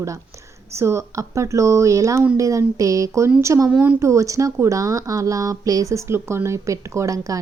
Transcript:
కూడా. సో అప్పట్లో ఎలా ఉండేదంటే కొంచెం అమౌంట్ వచ్చినా కూడా అలా ప్లేసెస్లో కొని పెట్టుకోవడం కానీ.